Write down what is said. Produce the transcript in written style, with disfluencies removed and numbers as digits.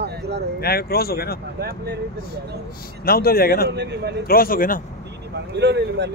यहाँ क्रॉस हो गया ना, ना उधर जाएगा ना, क्रॉस हो गया ना।